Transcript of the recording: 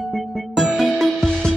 (no speech)